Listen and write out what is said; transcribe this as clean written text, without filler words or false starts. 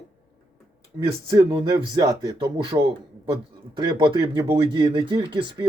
Місцину не взяти, тому що потрібні були дії не тільки з